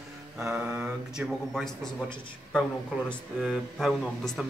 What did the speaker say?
Gdzie mogą Państwo zobaczyć pełną dostępną.